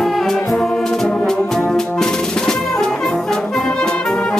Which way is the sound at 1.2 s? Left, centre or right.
Centre.